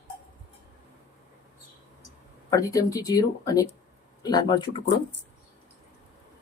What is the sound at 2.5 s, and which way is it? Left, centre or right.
Speech, centre.